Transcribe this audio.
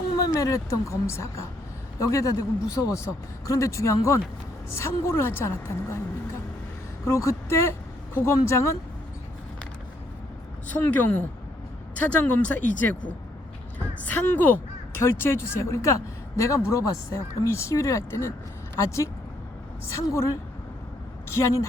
성매매를 했던 검사가 여기에다 대고 무서워서. 그런데 중요한 건 상고를 하지 않았다는 거 아닙니까? 그리고 그때 고검장은 송경호, 차장검사 이재구, 상고 결제해 주세요. 그러니까 내가 물어봤어요. 그럼 이 시위를 할 때는 아직 상고를 기한이